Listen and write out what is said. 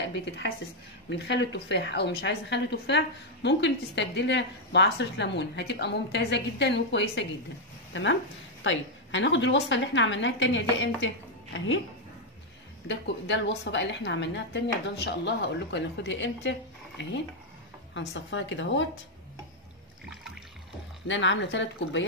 بتتحسس من خل التفاح أو مش عايزه خل تفاح، ممكن تستبدلها بعصره ليمون، هتبقى ممتازة جدا وكويسة جدا. تمام. طيب هناخد الوصفة اللي إحنا عملناها التانية دي إمتى؟ اهي ده الوصفة بقى اللي إحنا عملناها التانية ده، ان شاء الله هقول لكم هناخدها إمتى. اهي هنصفيها كده اهوت. ده أنا عامله 3 كوبايات.